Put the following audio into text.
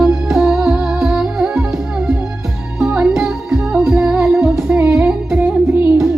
งหา ป้อนน้ำข้าวปลาลูกแสนเปรมปรี